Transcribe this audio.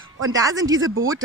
Und da sind diese Boote.